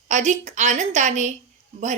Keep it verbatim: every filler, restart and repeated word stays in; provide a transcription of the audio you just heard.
अधिक आनंदाने भर.